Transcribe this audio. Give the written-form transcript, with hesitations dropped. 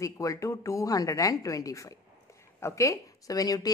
Equal to 225. Okay, so when you take